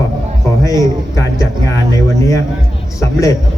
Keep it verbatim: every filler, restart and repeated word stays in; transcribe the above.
ขอให้การจัดงานในวันนี้สำเร็จ